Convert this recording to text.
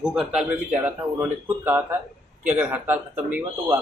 भूख हड़ताल में भी जा रहा था। उन्होंने खुद कहा था कि अगर हड़ताल खत्म नहीं हुआ तो वो।